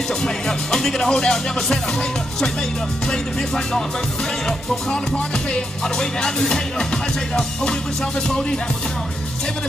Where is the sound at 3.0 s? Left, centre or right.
Centre.